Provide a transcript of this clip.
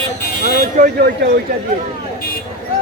আর ওইটা দিয়েছে।